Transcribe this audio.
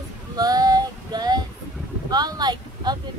Blood, guts, all like up in